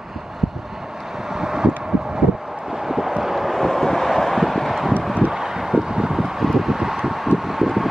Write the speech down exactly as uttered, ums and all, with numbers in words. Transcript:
(no speech)